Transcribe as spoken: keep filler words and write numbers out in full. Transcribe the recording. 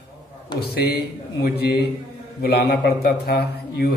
उसे मुझे बुलाना पड़ता था। You.